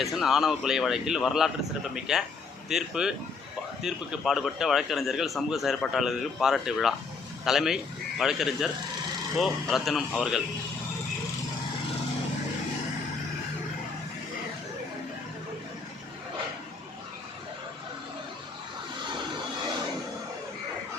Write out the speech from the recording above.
ஆணவ கொலை வழக்கில் வரலாற்று சிறப்புமிக்க தீர்ப்புக்கு பாடுபட்ட வழக்கறிஞர்கள், சமூக செயற்பாட்டாளர்களுக்கு பாராட்டு விழா. தலைமை வழக்கறிஞர் கோ. ரத்தினம் அவர்கள்.